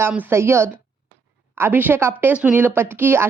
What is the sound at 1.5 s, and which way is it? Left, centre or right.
Speech, right.